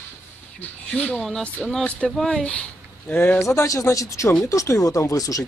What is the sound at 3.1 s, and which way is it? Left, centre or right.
Speech, left.